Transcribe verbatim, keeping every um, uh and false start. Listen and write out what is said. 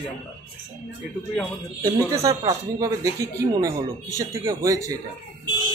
আমরা এটুকুই আমাদের। এমনিতে স্যার, প্রাথমিকভাবে দেখে কি মনে হলো, কিসের থেকে হয়েছে এটা?